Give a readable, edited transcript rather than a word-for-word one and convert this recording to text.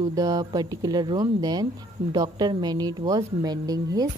To the particular room, then Dr. Manette was mending his.